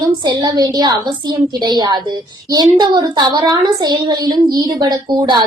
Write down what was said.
செல்ல வேண்டிய அவசியம் கிடையாது. எந்த ஒரு தவறான செயல்களிலும் ஈடுபடக்கூடாது.